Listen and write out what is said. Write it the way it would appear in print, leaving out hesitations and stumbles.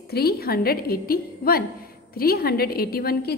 381। 381 के।